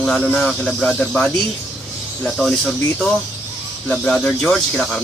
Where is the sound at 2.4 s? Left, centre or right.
Centre.